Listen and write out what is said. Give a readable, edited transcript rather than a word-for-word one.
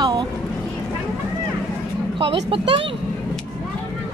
Kok wis peteng?